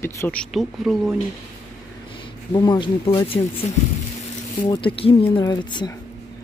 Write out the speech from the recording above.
500 штук в рулоне. Бумажные полотенца. Вот такие мне нравятся.